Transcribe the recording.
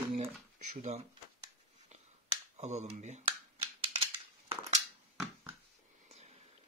Eline şuradan alalım bir.